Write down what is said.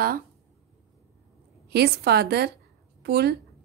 His father pull.